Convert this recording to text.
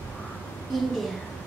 India.